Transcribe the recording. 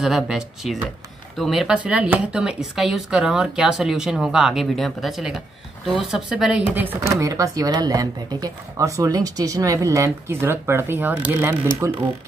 ज़्यादा बेस्ट चीज़ है। तो मेरे पास फिलहाल ये है, तो मैं इसका यूज़ कर रहा हूँ और क्या सोल्यूशन होगा आगे वीडियो में पता चलेगा। तो सबसे पहले ये देख सकते हो मेरे पास ये वाला लैंप है, ठीक है। और सोल्डरिंग स्टेशन में भी लैंप की ज़रूरत पड़ती है और ये लैंप बिल्कुल ओके।